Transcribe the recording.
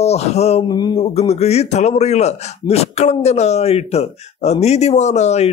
ഈ തലമുറയിൽ നിഷ്കളങ്കനായിട്ട് നീതിമാനായിട്ട്.